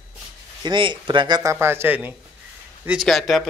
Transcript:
Ini berangkat apa aja ini? Ini juga ada.